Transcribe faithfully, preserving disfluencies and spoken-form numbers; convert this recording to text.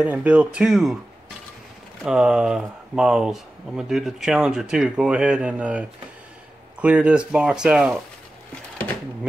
And build two uh, models. I'm gonna do the Challenger too. Go ahead and uh, clear this box out.